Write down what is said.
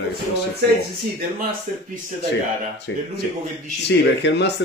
Forse oversize, sì, del Masterpiece Takara, dell'unico che dici. Sì, perché il Master.